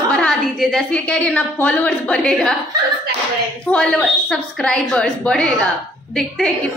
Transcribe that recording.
बढ़ा दीजिए। जैसे ये कह रही है ना, फॉलोअर्स बढ़ेगा, फॉलोअर सब्सक्राइबर्स बढ़ेगा। देखते हैं।